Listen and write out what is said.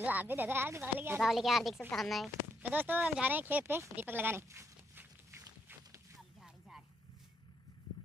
आप भी दे दो यार दीपावली की हार्दिक शुभकामनाएं। तो दोस्तों हम जा रहे हैं खेत पे दीपक लगाने। झाड़।